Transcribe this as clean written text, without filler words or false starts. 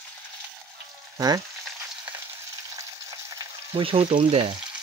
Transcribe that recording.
Ha? Mui song tong de?